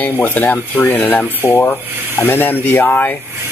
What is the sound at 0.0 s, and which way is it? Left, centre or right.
Speech, left.